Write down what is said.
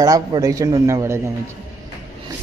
बड़ा प्रोडक्शन ढूंढना पड़ेगा मुझे।